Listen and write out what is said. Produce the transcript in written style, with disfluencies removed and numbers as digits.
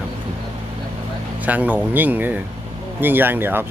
ช่างโหน่งยิ่งเลยยิ่งอย่างเดียวครับ